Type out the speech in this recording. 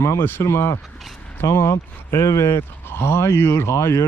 Tamam, ısırma. Tamam. Evet. Hayır, hayır.